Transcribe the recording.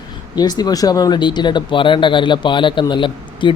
Jersey പശു ആകുമ്പോൾ നമ്മൾ ഡീറ്റെയിൽ ആയിട്ട് പറയേണ്ട കാര്യമില്ല. പാലൊക്കെ നല്ല.